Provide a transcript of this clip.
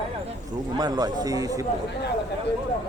สูงประมาณ140บวก